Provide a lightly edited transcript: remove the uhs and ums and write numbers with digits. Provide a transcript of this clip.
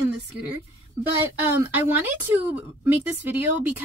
In the scooter. But I wanted to make this video because